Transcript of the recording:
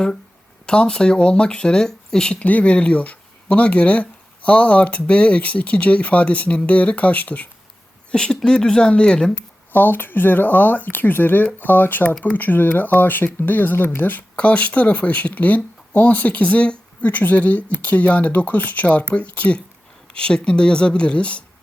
Tam sayı olmak üzere eşitliği veriliyor. Buna göre a artı b eksi 2c ifadesinin değeri kaçtır? Eşitliği düzenleyelim. 6 üzeri a 2 üzeri a çarpı 3 üzeri a şeklinde yazılabilir. Karşı tarafı eşitliğin 18'i 3 üzeri 2 yani 9 çarpı 2 şeklinde yazabiliriz.